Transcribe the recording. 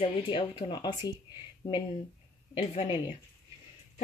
تزودي أو تنقصي من الفانيليا.